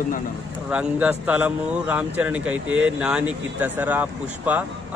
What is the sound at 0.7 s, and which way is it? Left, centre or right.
A man's voice, centre.